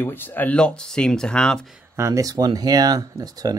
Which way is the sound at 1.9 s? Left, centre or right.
Right.